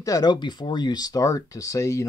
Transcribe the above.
That out before you start to say, you